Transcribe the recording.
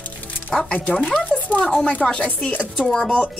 Oh, I don't have this one. Oh my gosh, I see adorable